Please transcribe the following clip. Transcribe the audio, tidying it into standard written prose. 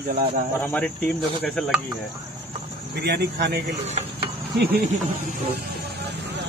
जला रहा है। और हमारी टीम देखो कैसे लगी है बिरयानी खाने के लिए।